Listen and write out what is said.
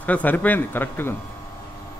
సరిపోయింది, కరెక్ట్గా ఉంది.